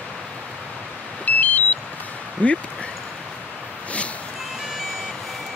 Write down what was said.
Whoop.